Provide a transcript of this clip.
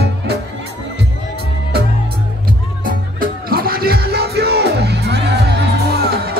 Hamadi, I love you.